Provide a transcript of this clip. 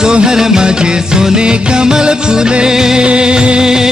गोहर माझे सोने कमल फुले।